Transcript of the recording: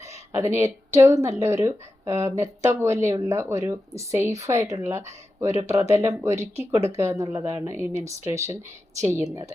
അതിന് ഏറ്റവും നല്ലൊരു മെത്ത പോലെയുള്ള ഒരു സേഫായിട്ടുള്ള ഒരു പ്രതലം ഒരുക്കി കൊടുക്കുക എന്നുള്ളതാണ് ഈ മെൻസ്ട്രേഷൻ ചെയ്യുന്നത്.